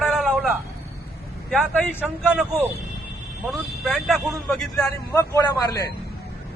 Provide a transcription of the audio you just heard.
लावला, त्यातही शंका नको म्हणून पॅन्टा खोलून बघितल्या आणि मग गोळ्या मारल्या.